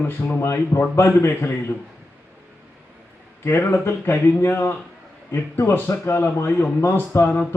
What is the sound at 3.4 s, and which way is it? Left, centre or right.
A man's voice, left.